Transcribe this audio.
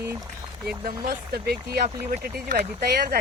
एकदम मस्तपैकी आपली बटाट्याची भाजी तयार झाली.